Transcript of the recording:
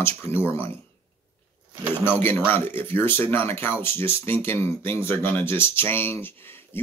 Entrepreneur money. There's no getting around it. If you're sitting on the couch just thinking things are going to just change, you